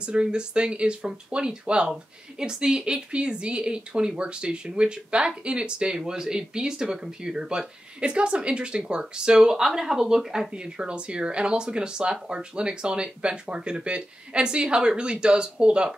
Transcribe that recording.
Considering this thing is from 2012. It's the HP Z820 workstation, which back in its day was a beast of a computer, but it's got some interesting quirks. So I'm gonna have a look at the internals here, and I'm also gonna slap Arch Linux on it, benchmark it a bit, and see how it really does hold up.